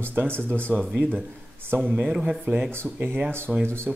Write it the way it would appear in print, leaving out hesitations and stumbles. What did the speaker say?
Circunstâncias da sua vida são um mero reflexo e reações do seu.